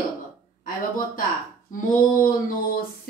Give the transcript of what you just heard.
Aí vai botar monossílaba.